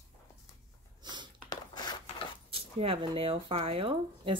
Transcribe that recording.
You have a nail file. It's